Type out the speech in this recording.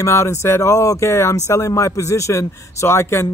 Out and said, oh, okay, I'm selling my position so I can